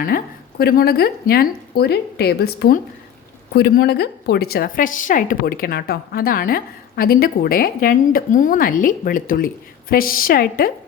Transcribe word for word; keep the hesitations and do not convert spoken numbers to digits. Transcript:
കുരുമുളക് ഞാൻ ഒരു ടേബിൾ സ്പൂൺ കുരുമുളക് പൊടിച്ചതാണ്, ഫ്രഷായിട്ട് പൊടിക്കണം കേട്ടോ, അതാണ്. അതിന്റെ കൂടെ രണ്ട് മൂന്നല്ലി വെളുത്തുള്ളി ഫ്രഷായിട്ട്.